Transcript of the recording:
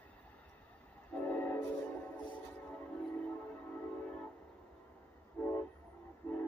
(no speech)